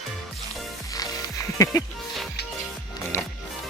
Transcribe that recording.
ครับ